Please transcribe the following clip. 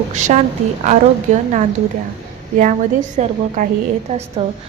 शांती, आरोग्य नांदू द्या. यामध्ये सर्व काही येत असतं.